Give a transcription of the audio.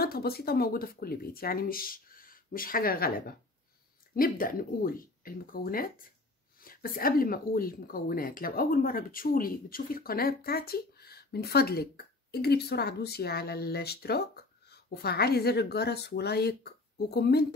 بسيطة موجودة في كل بيت، يعني مش حاجة غلبة. نبدأ نقول المكونات، بس قبل ما أقول المكونات، لو أول مرة بتشوفي القناة بتاعتي، من فضلك اجري بسرعة دوسي على الاشتراك وفعلي زر الجرس و like و comment.